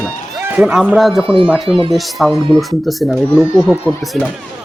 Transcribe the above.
যখন আমরা এই মাঠের মধ্যে সাউন্ডগুলো শুনতেছিলাম, এগুলো উপভোগ করতেছিলাম।